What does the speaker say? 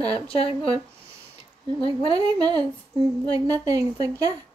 Snapchat going, like, what did I miss? And, like, nothing. It's like, yeah.